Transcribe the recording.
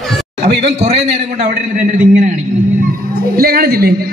അപ്പൊ ഇവൻ കുറെ നേരം കൊണ്ട് അവിടെ ഇരുന്നിട്ട് എന്റെ അടുത്ത് ഇങ്ങനെ കാണിക്കുന്നു. ഇല്ലേ, കാണിച്ചില്ലേ?